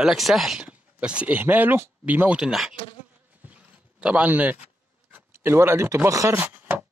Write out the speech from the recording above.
علاج سهل بس اهماله بيموت النحل. طبعا الورقة دي بتبخر.